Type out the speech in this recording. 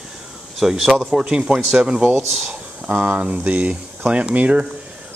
So you saw the 14.7 volts on the clamp meter.